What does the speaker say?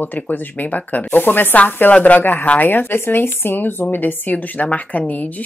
Encontrei coisas bem bacanas. Vou começar pela Droga Raia. Esses lencinhos umedecidos da marca Nids.